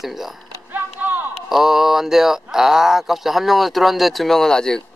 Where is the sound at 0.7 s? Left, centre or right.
Right.